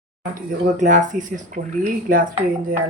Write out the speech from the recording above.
ఇది ఒక గ్లాస్ తీసేసుకోండి. గ్లాస్లో ఏం చేయాలి?